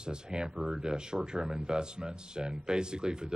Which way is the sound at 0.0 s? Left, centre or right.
Centre.